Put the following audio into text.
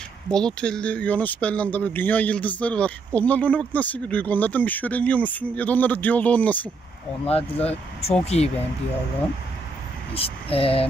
Balotelli, Younès Belhanda böyle dünya yıldızları var. Onlarla oynamak nasıl bir duygu? Onlardan bir şey öğreniyor musun? Ya da onlarla diyaloğun nasıl? Onlar da çok iyi benim diyaloğum. İşte,